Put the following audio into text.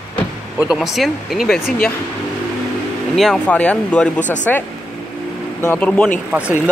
Untuk mesin, ini bensin ya. Ini yang varian 2000 cc dengan turbo nih, 4 silinder.